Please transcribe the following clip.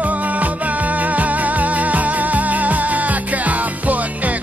Kaput.